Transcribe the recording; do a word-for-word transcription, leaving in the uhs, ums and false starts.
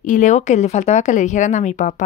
Y luego que le faltaba que le dijeran a mi papá.